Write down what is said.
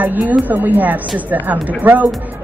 Youth, and we have Sister DeGroat.